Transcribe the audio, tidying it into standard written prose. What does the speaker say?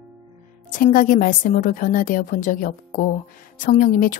생각이 말씀으로 변화되어 본 적이 없고 성령님의